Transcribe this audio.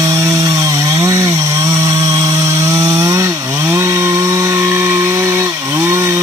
(no speech)